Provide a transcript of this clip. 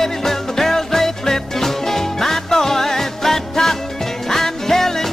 Well, the girls, they flip. My boy, flat top, I'm telling.